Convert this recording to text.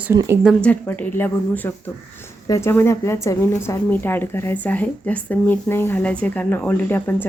एकदम झटपट इडल्या बनवू शकतो. त्याच्यामध्ये आपल्या चवीनुसार मीठ ॲड करायचं आहे. जास्त मीठ नाही घालायचे, कारण ऑलरेडी आपण.